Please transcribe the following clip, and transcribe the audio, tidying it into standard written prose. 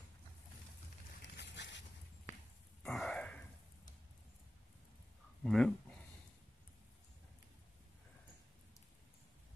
No.